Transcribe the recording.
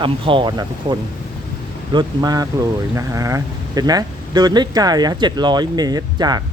อัมพรนะทุกคน รถมากเลยนะฮะ เห็นไหมเดินไม่ไกลนะ700 เมตรจาก